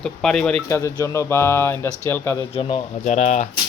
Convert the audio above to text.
তো পারিবারিক কাজের জন্য বা ইন্ডাস্ট্রিয়াল কাজের জন্য যারা